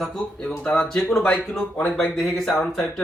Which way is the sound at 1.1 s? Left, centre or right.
Centre.